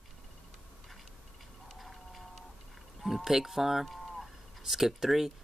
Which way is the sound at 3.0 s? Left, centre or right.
Centre.